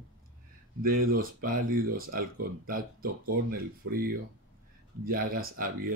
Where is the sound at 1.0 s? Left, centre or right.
Right.